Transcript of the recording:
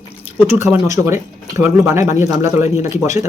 প্রচুর খাবার নষ্ট করে, খাবারগুলো বানায়, বানিয়ে গামলা তলায় নিয়ে নাকি বসে।